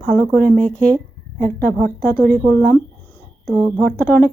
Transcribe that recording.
ভালো করে মেখে একটা ভর্তা তৈরি করলাম। তো ভর্তাটা অনেক।